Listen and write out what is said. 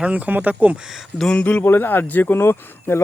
ধারণ ক্ষমতা কম। ধুন্দুল বলেন আর যে কোনো।